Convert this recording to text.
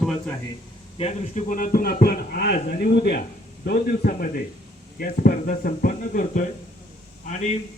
महत्वाचं आहे. त्या दृष्टिकोनातून आपण आज आणि उद्या 2 दिवसामध्ये या स्पर्धा संपन्न करतोय आणि.